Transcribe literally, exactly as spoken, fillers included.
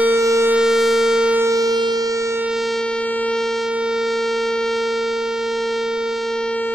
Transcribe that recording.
(no speech)